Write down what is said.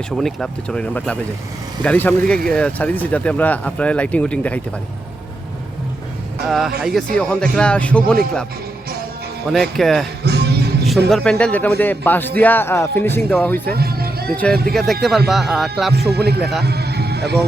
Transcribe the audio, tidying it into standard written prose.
শোভনী club. তো চলো আমরা ক্লাবে যাই। গাড়ির সামনের দিকে ছাড়িয়ে দিচ্ছি যাতে আমরা আপনার লাইটিং উইটিং দেখাইতে পারি। আই গেছি এখন দেখলা শোভনী ক্লাব, অনেক সুন্দর প্যান্ডেল, যেটার মধ্যে বাঁশ দিয়া ফিনিশিং দেওয়া হয়েছে। নিচের দিকে দেখতে পারবা ক্লাব শোভনিক লেখা এবং।